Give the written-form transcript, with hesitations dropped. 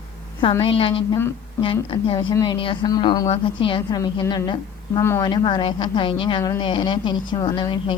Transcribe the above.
സമയമില്ലാഞ്ഞിട്ടും ഞാൻ അത്യാവശ്യം വീഡിയോസും വ്ളോഗും ഒക്കെ ചെയ്യാൻ ശ്രമിക്കുന്നുണ്ട്. അപ്പം മോന് പറയൊക്കെ കഴിഞ്ഞ് ഞങ്ങൾ നേരെ തിരിച്ചു പോകുന്ന വീട്ടിലേക്ക്.